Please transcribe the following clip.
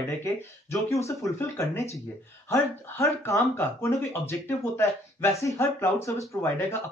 के जो कि उसे फुलफिल करने चाहिए। हर काम का कोई ना कोई ऑब्जेक्टिव होता है, वैसे ही हर cloud service provider का।